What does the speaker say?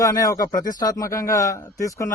అనే ఒక ప్రతిష్టాత్మకంగా తీసుకున్న.